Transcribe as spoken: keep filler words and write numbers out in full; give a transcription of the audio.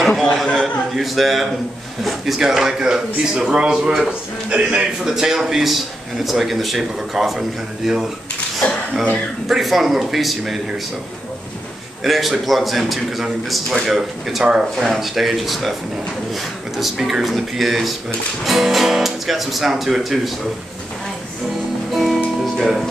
A hole in it and use that. And he's got like a piece of rosewood that he made for the tailpiece, and it's like in the shape of a coffin kind of deal. Um, pretty fun little piece he made here. So it actually plugs in too, because I mean this is like a guitar I play on stage and stuff, and with the speakers and the P As, but it's got some sound to it too. So Nice. This guy.